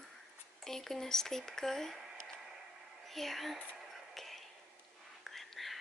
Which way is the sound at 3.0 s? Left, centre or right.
Centre.